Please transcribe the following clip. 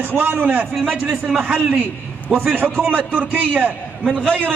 إخواننا في المجلس المحلي وفي الحكومة التركية من غير.